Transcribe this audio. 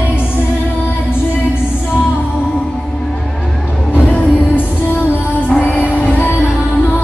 Electric soul. Will you still love me when I'm